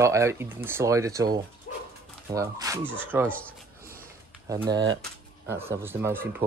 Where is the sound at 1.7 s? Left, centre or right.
Left.